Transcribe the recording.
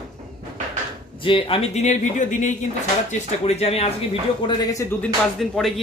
যে আমি দিনের ভিডিও দিনেই কিন্তু ছাড়ার চেষ্টা করি, যে আমি আজকে ভিডিও করে রেখেছি দুদিন 5 দিন পরে গিয়ে।